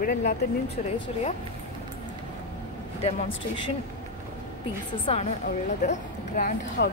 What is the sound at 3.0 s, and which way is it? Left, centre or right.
Speech, centre.